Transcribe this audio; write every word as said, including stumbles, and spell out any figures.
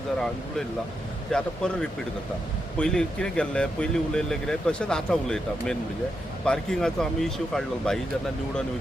जर हांवें उलयल्ला ते आतां परत रिपीट करता. पयलीं कितें केल्लें, पयलीं उलयल्लें कितें तशेंच आतां उलयता. मेन म्हणजे पार्किंगाचो आमी इश्यू काडलो. भाई जेन्ना निवडून.